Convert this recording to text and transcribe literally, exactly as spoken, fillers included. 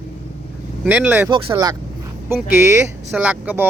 เน้นเลยพวกสลักปุ้งกีสลักกระบอก